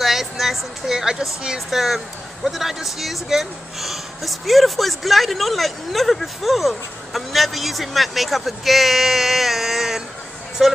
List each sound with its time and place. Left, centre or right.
0.0 s speech: centre